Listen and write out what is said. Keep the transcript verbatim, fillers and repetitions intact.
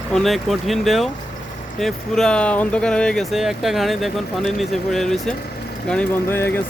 অনেক কঠিন ঢেউ, এ পুরা অন্ধকার হয়ে গেছে। একটা গাড়ি দেখুন পানির নিচে পড়ে রয়েছে, গাড়ি বন্ধ হয়ে গেছে।